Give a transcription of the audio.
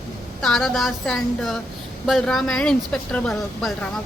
Taradas and Balram and inspector Balram.